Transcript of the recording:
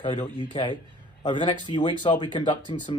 Co.uk. Over the next few weeks, I'll be conducting some